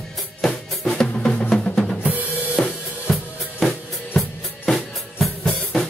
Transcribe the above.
(no speech)